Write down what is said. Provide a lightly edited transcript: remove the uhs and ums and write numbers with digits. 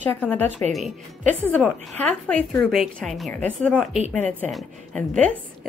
Check on the Dutch baby. This is about halfway through bake time here. This is about 8 minutes in, and this